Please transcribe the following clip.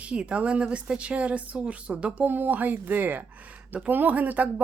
Хід, але не вистачає ресурсу, допомога йде. Допомоги не так.